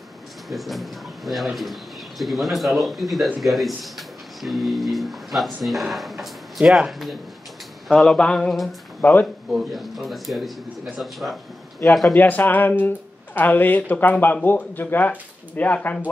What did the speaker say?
Ya, silakan. Tanya lagi. Bagaimana kalau ini tidak segaris si nutsnya itu? Ya. Kalau lubang baut? Ya, kalau nggak segaris itu, nggak satu serat. Ya, kebiasaan ahli tukang bambu juga dia akan buat.